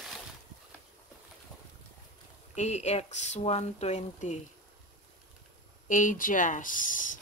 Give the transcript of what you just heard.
AX120 Ajazz.